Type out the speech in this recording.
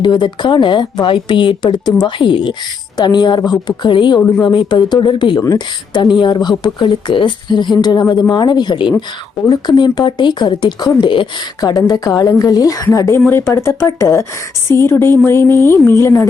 பயிலுவதற்கான வாய்ப்பை ஏற்படுத்தும் வகையில் தனியார் வகுப்புகளை ஒழுங்கமைப்பது தொடர்பிலும் தனியார் வகுப்புகளுக்கு செல்கின்ற நமது மாணவிகளின் ஒழுக்க மேம்பாட்டை கருத்தில் கொண்டு கடந்த காலங்களில் நடைமுறைப்படுத்தப்பட்ட சீருடை முறைமையை மீள.